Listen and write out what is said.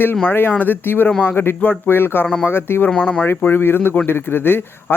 மழையானது தீவிரமாக டிட்வா புயல் காரணமாக தீவிரமான மழை பொழிவு இருந்து கொண்டிருக்கிறது.